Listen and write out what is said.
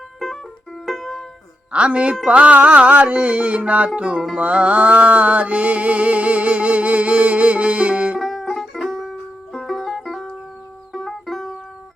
আমি পারি না তোমারে।